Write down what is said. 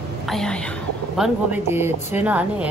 ཨ་ཡ་ཡ། བན་གོ་བི་དེ་ཚོས་ན་ཨ་ནི།